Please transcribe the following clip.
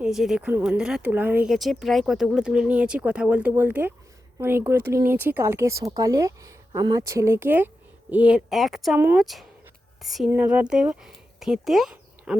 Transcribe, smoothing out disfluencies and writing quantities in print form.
এই যে দেখুন বন্ধুরা, তোলা হয়ে গেছে। প্রায় কতগুলো তুলে নিয়েছি কথা বলতে বলতে, অনেকগুলো তুলে নিয়েছি। কালকে সকালে আমার ছেলেকে এর এক চামচ সিন্নারাতে থেতে। আমি।